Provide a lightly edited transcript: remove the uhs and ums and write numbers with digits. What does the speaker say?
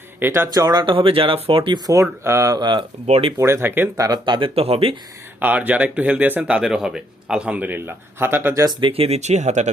এটা চওড়াটা হবে, যারা 44 বডি পরে থাকেন তাদের তো হবেই, আর যারা একটু হেলদি আছেন তাদেরও হবে আলহামদুলিল্লাহ। হাতাটা জাস্ট দেখিয়ে দিচ্ছি, হাতাটা।